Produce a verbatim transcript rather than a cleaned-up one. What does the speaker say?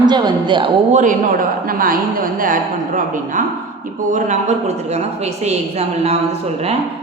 அஞ்சை வந்து ஒவ்வொரு எண்ணோட நம்ம ஐந்து வந்து ஆட் பண்ணுறோம் அப்படின்னா, இப்போ ஒரு நம்பர் கொடுத்துருக்காங்க. ஃபைவ் எக்ஸாம்பிள் நான் வந்து சொல்கிறேன்.